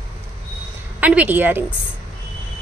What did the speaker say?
And వీటి ear rings.